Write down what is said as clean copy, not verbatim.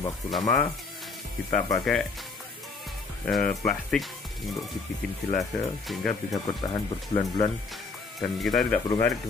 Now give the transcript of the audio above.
Waktu lama kita pakai plastik untuk dibikin silase sehingga bisa bertahan berbulan-bulan dan kita tidak perlu ngarit.